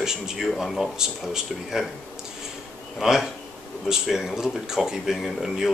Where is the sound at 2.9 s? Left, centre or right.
Centre.